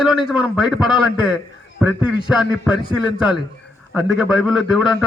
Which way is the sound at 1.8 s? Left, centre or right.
Centre.